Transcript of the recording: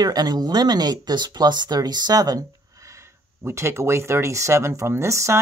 And eliminate this plus 37. We take away 37 from this side.